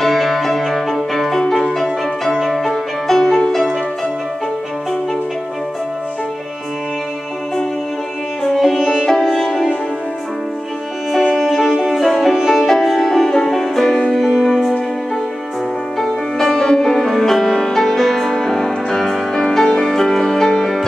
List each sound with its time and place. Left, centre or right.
0.0 s music: centre
1.4 s music: centre
1.8 s music: centre
8.5 s music: centre
11.3 s music: centre
16.0 s music: centre